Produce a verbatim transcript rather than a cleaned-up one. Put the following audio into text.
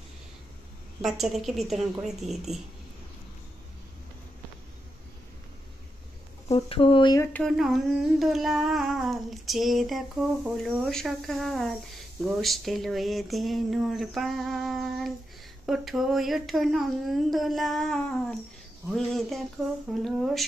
বাচ্চাদেরকে বিতরণ করে দিয়ে দিই। ওঠো ওঠো নন্দলাল, চেয়ে দেখো হলো সকাল, গোষ্ঠে লয়ে ধেনুর পাল। ওঠো ওঠো নন্দলাল, হয়ে দেখো হলো।